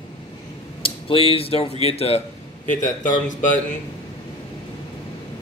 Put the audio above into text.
Please don't forget to hit that thumbs button.